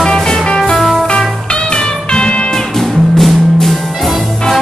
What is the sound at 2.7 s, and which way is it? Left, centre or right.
Music, centre.